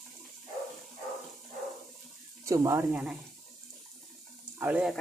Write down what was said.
ചുമ്മാ പറഞ്ഞാണേ. അവള്.